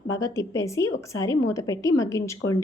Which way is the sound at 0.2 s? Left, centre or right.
Centre.